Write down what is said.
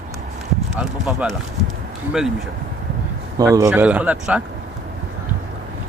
Albo Wawela. Myli mi się. Tak czy siak jest No, Wawela. to lepsze.